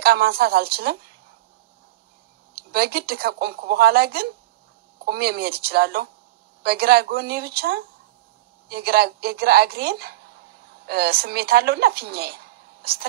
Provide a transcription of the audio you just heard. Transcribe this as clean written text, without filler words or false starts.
እቃ ማንሳት አልችልም። በግድ ከቆምኩ በኋላ ግን ቁሜ መሄድ እችላለሁ። በግራ ጎኔ ብቻ የግራ እግሬን ስሜት አለው እና ፊኛዬን።